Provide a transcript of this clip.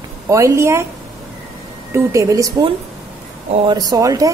Oil लिया है 2 table spoon और सॉल्ट है।